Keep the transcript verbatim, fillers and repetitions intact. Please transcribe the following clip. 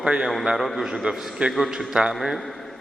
Epopeję narodu żydowskiego czytamy.